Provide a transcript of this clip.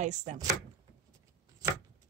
Them.